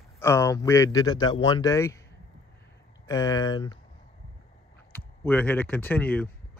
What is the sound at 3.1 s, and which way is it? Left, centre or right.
Speech, centre.